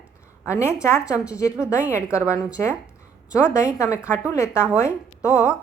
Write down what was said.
અને 4 ચમચી જેટલું દહીં એડ કરવાનું છે. જો દહીં તમે ખાટું લેતા હોય તો.